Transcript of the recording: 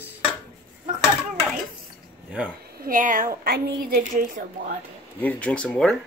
A cup of rice. Yeah. Now I need to drink some water. You need to drink some water?